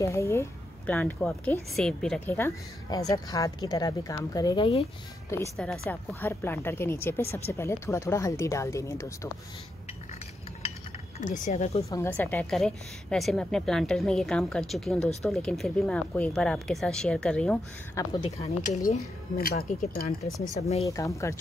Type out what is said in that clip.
क्या है, ये प्लांट को आपके सेफ भी रखेगा, एज अ खाद की तरह भी काम करेगा ये। तो इस तरह से आपको हर प्लांटर के नीचे पे सबसे पहले थोड़ा थोड़ा हल्दी डाल देनी है दोस्तों, जिससे अगर कोई फंगस अटैक करे। वैसे मैं अपने प्लांटर में ये काम कर चुकी हूँ दोस्तों, लेकिन फिर भी मैं आपको एक बार आपके साथ शेयर कर रही हूँ आपको दिखाने के लिए। मैं बाकी के प्लांटर्स में सब में ये काम कर